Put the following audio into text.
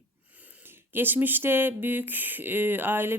Geçmişte büyük aile.